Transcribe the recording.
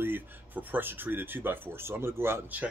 For pressure treated 2x4. So I'm going to go out and check.